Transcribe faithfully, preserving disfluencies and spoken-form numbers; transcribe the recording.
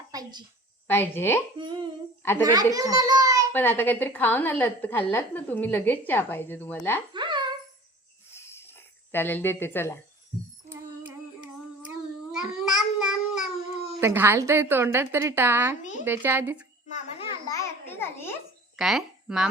पाहिजे. पाहिजे. आता काहीतरी खा, पण आता काहीतरी खाऊन आलात, खाल्लात ना तुम्ही, लगेच चहा पाहिजे तुम्हाला. चालेल, देते, चला. तर घाल तरी तोंडात तरी टाक त्याच्या आधीच. मामा नाही आला, एकटी झालीस. काय मामा?